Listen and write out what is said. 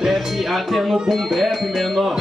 Trap, até no boom bap, menor.